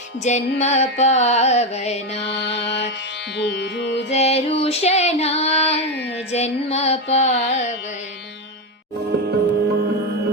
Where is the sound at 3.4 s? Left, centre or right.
Left.